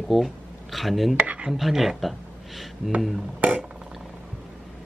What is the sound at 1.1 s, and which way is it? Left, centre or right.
Speech, right.